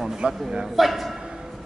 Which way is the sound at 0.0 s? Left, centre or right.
Centre.